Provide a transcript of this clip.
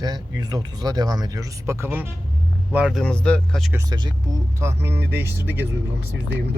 %30'la devam ediyoruz. Bakalım vardığımızda kaç gösterecek? Bu tahminini değiştirdi Gezi uygulaması. %24.